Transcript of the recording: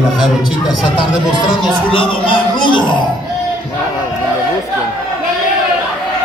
La Jarochita esta tarde mostrando su lado más rudo. No, no le busquen.